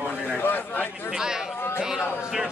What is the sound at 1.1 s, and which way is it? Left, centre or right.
Speech, centre.